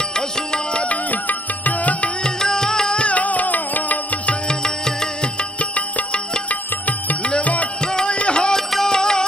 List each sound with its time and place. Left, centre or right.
0.1 s music: left
0.8 s music: left
2.2 s music: left
3.1 s music: left
4.5 s music: left
5.6 s music: left
7.8 s music: left
8.1 s music: left
8.8 s music: left